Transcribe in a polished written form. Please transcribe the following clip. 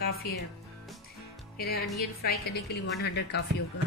काफ़ी है। मेरे अनियन फ्राई करने के लिए 100 काफ़ी होगा।